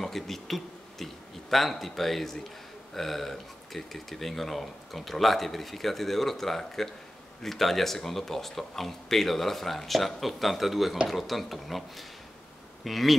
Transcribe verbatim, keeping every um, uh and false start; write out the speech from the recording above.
Che di tutti i tanti paesi eh, che, che, che vengono controllati e verificati da Eurotruck, l'Italia è al secondo posto, a un pelo dalla Francia, ottantadue contro ottantuno, un minimo.